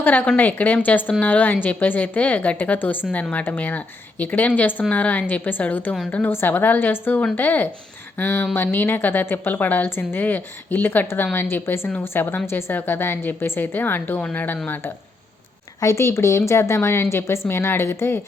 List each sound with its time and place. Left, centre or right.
0.0 s a woman's voice: left
15.8 s a woman's voice: left